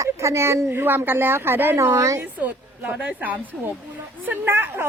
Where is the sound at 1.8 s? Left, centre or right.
Right.